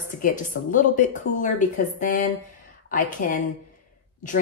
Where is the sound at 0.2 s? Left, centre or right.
Left.